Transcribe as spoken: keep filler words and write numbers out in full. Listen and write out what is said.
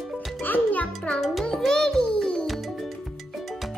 And your crown is ready.